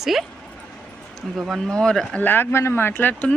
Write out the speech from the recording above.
ఇంకో one more. అలాగ మనం మాట్లాడుతున్న.